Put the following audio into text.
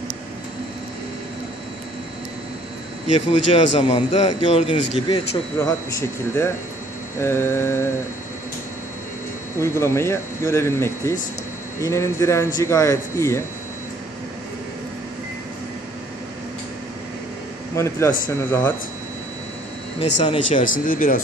Yapılacağı zaman da gördüğünüz gibi çok rahat bir şekilde uygulamayı görebilmekteyiz. İğnenin direnci gayet iyi. Manipülasyonu rahat. Mesane içerisinde de biraz